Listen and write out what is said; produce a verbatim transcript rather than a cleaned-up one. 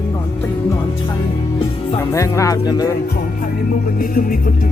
นอนติดนอนชัย กำแพงลาวเจริญ ของภายในเมื่อวันนี้เธอมีคนอื่น